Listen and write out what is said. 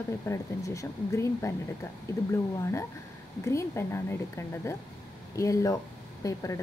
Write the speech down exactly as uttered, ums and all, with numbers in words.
Paper എടുത്തതിന് ശേഷം green pen എടുക്കുക. ഇത് ബ്ലൂ ആണ്, ഗ്രീൻ പെന്നാണ് എടുക്കേണ്ടത്. Yellow paper.